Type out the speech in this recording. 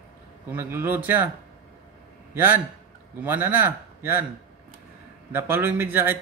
Kung naglo-load siya. Yan. Gumana na. Yan. The following media.